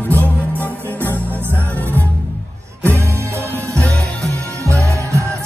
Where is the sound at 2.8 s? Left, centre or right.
Right.